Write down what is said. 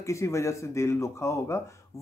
किसी वजह से दिल दुखा होगा।